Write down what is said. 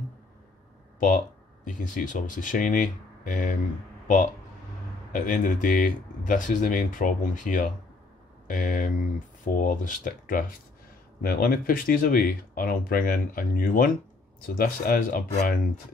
But you can see it's obviously shiny, but at the end of the day, this is the main problem here for the stick drift. Now let me push these away and I'll bring in a new one. So this is a brand